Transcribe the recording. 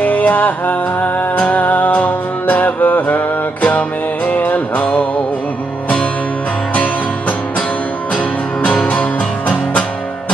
I'm never coming home.